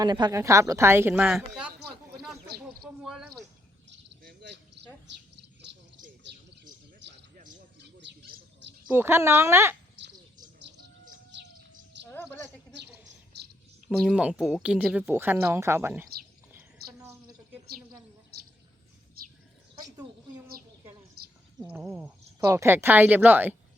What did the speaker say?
ในพากันขับรถไถขึ้นมา จับหัวกูก็นอนตุบหัวก้มหัวแล้วเว้ย ปลูกขั้นน้องนะ เออบ่แล้วจะกินไปปลูก มึงมีหม่องปลูกกินจะไปปลูกขั้นน้องเขาบัดนี้ ก็นอนแล้วก็เก็บกินนำกันนะไอ้ตู่กูก็ยังมาปลูกกันเลย โอ้พอกแท็กไทยเรียบร้อย